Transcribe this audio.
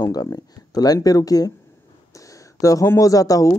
मैं। तो लाइन पे रुकिए। तो होम हो जाता हूँ।